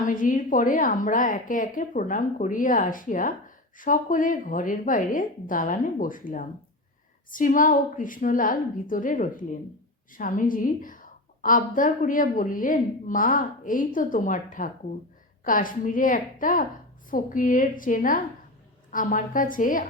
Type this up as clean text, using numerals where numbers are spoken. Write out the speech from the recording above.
স্বামীজির পরে আমরা একে একে প্রণাম করিয়া আসিয়া সকলে ঘরের বাইরে দালানে বসিলাম। শ্রীমা ও কৃষ্ণলাল ভিতরে রহিলেন। স্বামীজি আবদার করিয়া বলিলেন, মা, এই তো তোমার ঠাকুর। কাশ্মীরে একটা ফকিরের চেনা আমার কাছে।